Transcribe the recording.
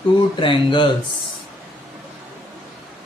Two triangles.